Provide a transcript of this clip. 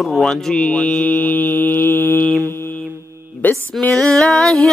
الرجيم. بسم الله.